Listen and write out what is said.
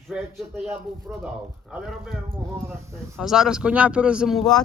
Швидше, то я був продав. Але робив у горах. А зараз коня перезимувати.